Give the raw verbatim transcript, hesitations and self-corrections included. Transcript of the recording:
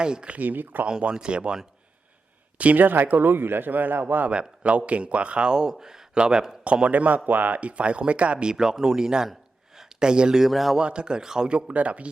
ทีมที่ครองบอลเสียบอล ทีมชาติไทยก็รู้อยู่แล้วใช่ไหมล่ะว่าแบบเราเก่งกว่าเขาเราแบบครองบอลได้มากกว่าอีกฝ่ายเขาไม่กล้าบีบหรอกนู่นนี่นั่น แต่อย่าลืมนะครับว่าถ้าเกิดเขายกระดับวิธี